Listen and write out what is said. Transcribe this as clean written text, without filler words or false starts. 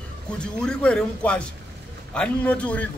Kuti uriko here mukwasha? Hani munoti uriko?